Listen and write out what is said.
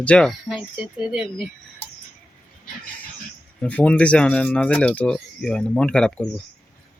বুঝছো? আচ্ছা, তো এমনি। ফোন দিছে মানে না দিলেও তো ইয়ে হয় না, মন খারাপ করবো।